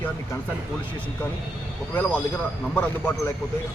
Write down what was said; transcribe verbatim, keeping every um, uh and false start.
విషయాన్ని concern police station కానీ, ఒకవేళ వాళ్ళ దగ్గర నంబర్ అందుబాటులో లేకపోతే.